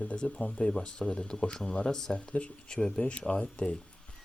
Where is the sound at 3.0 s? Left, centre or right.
Left.